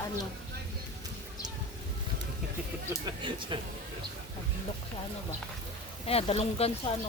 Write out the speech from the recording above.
Ano? Padlock sa ano ba? Kaya dalunggan sa ano.